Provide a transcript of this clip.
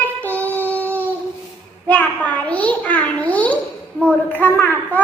व्यापारी आणि मूर्ख माकड.